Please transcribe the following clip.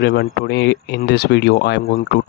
Everyone, today in this video I am going to